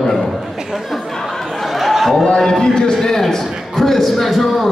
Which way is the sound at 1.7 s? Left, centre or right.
Centre.